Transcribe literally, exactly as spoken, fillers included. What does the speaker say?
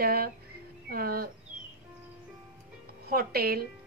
The uh, hotel.